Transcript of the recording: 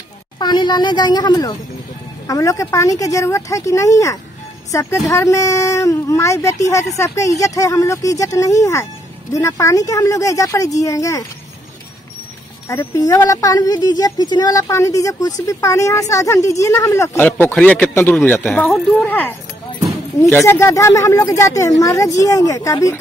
पानी लाने जाएंगे हम लोग। हम लोग के पानी के जरूरत है कि नहीं है? सबके घर में माई बेटी है तो सबके इज्जत है, हम लोग की इज्जत नहीं है। बिना पानी के हम लोग ऐजा पर जिएंगे। अरे पिए वाला पानी भी दीजिए, पीचने वाला पानी दीजिए, कुछ भी पानी यहाँ साधन दीजिए ना हम लोग के। अरे पोखरिया कितना दूर में जाते हैं? बहुत दूर है, नीचे गड्ढा में हम लोग जाते हैं, मर जिएंगे कभी।